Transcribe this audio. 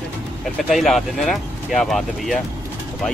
कलकत्ता ही लगा देते ना, क्या बात है भैया। तो भाई।